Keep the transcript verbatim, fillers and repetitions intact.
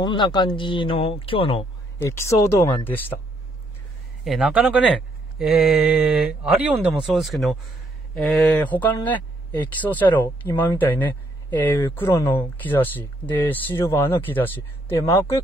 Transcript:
こんな感じの今日の寄贈動画でした。えー、なかなかね、えー、アリオンでもそうですけど、えー、他のね、えー、寄贈車両、今みたいにね、えー、黒の兆し、で、シルバーの兆し、で、マーク。